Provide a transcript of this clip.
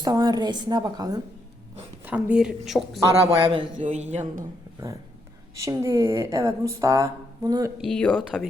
Mustafa'nın reisine bakalım. Tam bir çok güzel. Arabaya benziyor yandan. Şimdi evet, Mustafa bunu yiyor tabii.